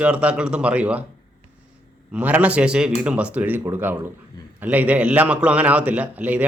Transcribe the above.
കർത്താക്കളടുത്തും പറയുക, മരണശേഷമേ വീടും വസ്തു എഴുതി കൊടുക്കാവുള്ളൂ. അല്ല, ഇത് എല്ലാ മക്കളും അങ്ങനെ ആവത്തില്ല. അല്ല, ഇതേ.